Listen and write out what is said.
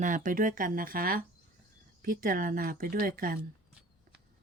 นาไปด้วยกันนะคะ พิจารณาไปด้วยกัน